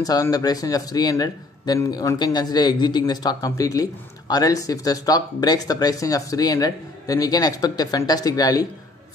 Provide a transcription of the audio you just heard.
Around the price range of 300, then one can consider exiting the stock completely. Or else if the stock breaks the price range of 300, then we can expect a fantastic rally.